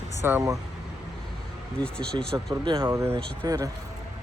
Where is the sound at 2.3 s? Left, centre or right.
Centre.